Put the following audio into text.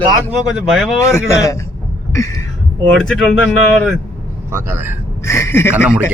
பார்க்கும்போது கொஞ்சம் பயமாவா இருக்குடா. உடச்சிட்டு வந்தா என்ன ஆகுறது? பார்க்காத, கண்ணை முடிக்க.